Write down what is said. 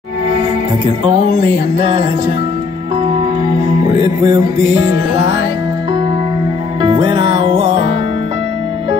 I can only imagine what it will be like when I walk.